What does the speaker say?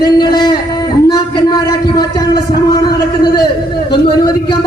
ജനങ്ങളെ ഉണ്ണാക്കന്മാരാക്കി മാറ്റാനുള്ള ശ്രമമാണ് നടക്കുന്നത്. ഇതൊന്നും അനുവദിക്കാൻ.